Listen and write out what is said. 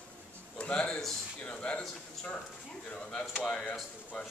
Well, that is a concern, and that's why I asked the question.